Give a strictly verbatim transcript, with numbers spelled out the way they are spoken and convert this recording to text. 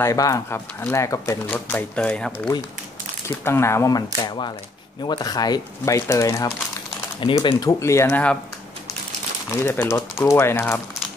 อะไรบ้างครับ อันแรกก็เป็นรสใบเตยนะครับโอ้ย คิดตั้งนานว่ามันแปลว่าอะไรนึกว่าตะไคร้ใบเตยนะครับ อันนี้ก็เป็นทุเรียนนะครับ อันนี้ก็จะเป็นรสกล้วยนะครับ